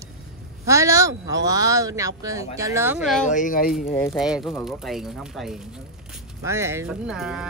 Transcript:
Thôi luôn. Ôi nọc cho lớn luôn. Xe có người có tiền người không tiền. Bởi vậy. Tính.